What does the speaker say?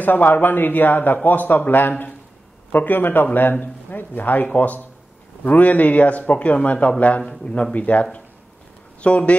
Of urban area, the cost of land, procurement of land, right, the high cost. Rural areas, procurement of land will not be that. So they